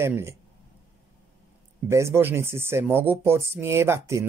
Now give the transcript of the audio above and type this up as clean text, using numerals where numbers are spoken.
Zemlji. Bezbožnici se mogu podsmijevati.